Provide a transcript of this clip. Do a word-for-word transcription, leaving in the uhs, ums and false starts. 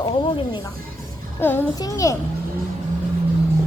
어묵입니다. 어, 어묵 신기해.